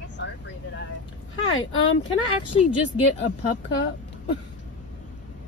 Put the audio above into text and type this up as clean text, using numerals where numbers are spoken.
Sorry for you today? Hi, can I actually just get a pup cup?